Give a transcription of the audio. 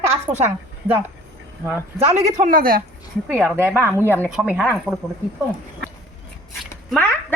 কাজ করসাং, যাও। হ্যাঁ। যাও লেগে থম না যা। মুখে আর দেয় বা, মুই এমনি খমে হারাং পড়ে পড়ে কি থম। মা।